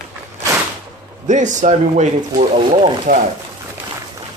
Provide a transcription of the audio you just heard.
This I've been waiting for a long time.